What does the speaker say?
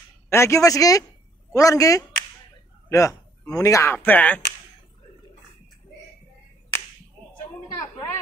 Nah, iki wis iki. Kulon iki. Lho, muni kabeh. Muni kabeh.